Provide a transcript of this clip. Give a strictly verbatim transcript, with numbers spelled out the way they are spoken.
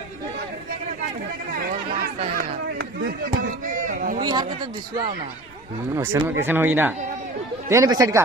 Ball मस्त है यार। मुड़ी हार के तो दिसुआ ना। हम्म उसन में कैसे होई ना तेने पे साइड का।